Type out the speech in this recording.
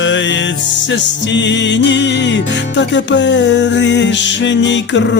З тіні та теперішній кров.